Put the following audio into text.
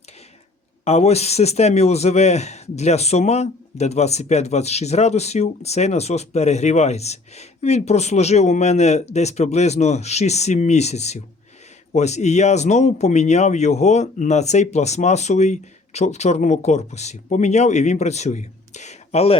А ось в системі ОЗВ для сома, де 25-26 градусів, цей насос перегрівається. Він прослужив у мене десь приблизно 6-7 місяців. Ось, і я знову поміняв його на цей пластмасовий в чорному корпусі. Поміняв, і він працює. Але